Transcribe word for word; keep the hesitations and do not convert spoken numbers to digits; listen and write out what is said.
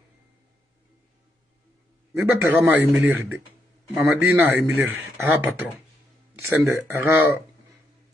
Mi bata ma humilier de. Mamadi na humilier, a patron. Sende a.